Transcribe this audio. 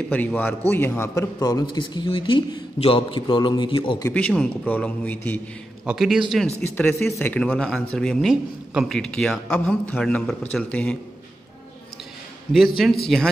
परिवार को यहाँ पर प्रॉब्लम्स किसकी हुई थी? जॉब की प्रॉब्लम हुई थी, ऑक्यूपेशन उनको प्रॉब्लम हुई थी। Okay dear students, इस तरह से सेकंड वाला आंसर भी हमने कंप्लीट किया। अब हम थर्ड नंबर पर चलते हैं। डियर स्टूडेंट्स, यहाँ